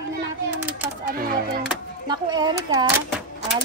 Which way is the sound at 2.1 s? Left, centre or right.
Centre.